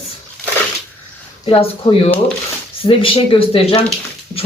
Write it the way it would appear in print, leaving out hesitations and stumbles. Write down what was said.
Biraz koyu. Size bir şey göstereceğim.